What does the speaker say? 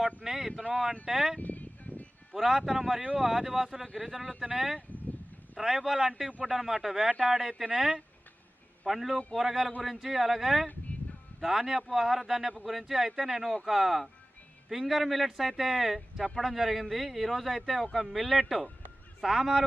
వాటిని ఇతను అంటే పురాతన మరియు ఆదివాసులు గిరిజనులు తినే tribal hunting food అనమాట. వేటాడే తినే పండ్లు కూరగాయల గురించి, అలాగే ధాన్యపు ఆహార ధాన్యపు గురించి అయితే నేను ఒక ఫింగర్ మిల్లెట్స్ అయితే చెప్పడం జరిగింది. ఈరోజు అయితే ఒక మిల్లెట్ సామాలు.